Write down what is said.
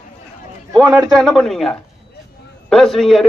Phone அடிச்சா என்ன பண்ணுவீங்க? பேசுவீங்க.